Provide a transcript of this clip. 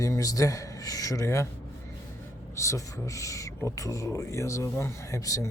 Dediğimizde şuraya 0 30'u yazalım. Hepsini.